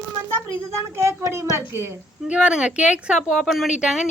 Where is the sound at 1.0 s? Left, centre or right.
Right.